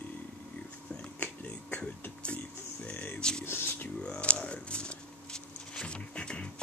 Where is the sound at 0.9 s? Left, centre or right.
Left.